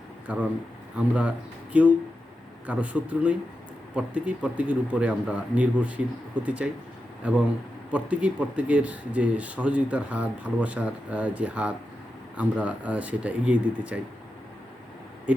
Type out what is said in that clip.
কারণ আমরা কেউ কারো শত্রু নই, প্রত্যেকেই প্রত্যেকের উপরে আমরা নির্ভরশীল হতে চাই এবং প্রত্যেকেই প্রত্যেকের যে সহযোগিতার হাত, ভালোবাসার যে হাত, আমরা সেটা এগিয়ে দিতে চাই।